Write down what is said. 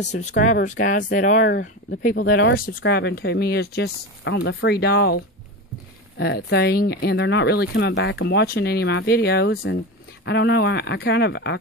Subscribers, guys, that are the people that are subscribing to me is just on the free doll thing, and they're not really coming back and watching any of my videos. And I don't know, I